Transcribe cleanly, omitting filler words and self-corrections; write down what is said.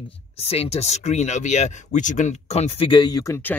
Center screen over here, which you can configure. You can change.